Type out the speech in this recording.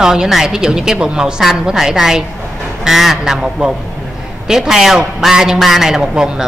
Ô như thế này, thí dụ như cái vùng màu xanh của thầy ở đây là một vùng. Tiếp theo 3 x 3 này là một vùng nữa.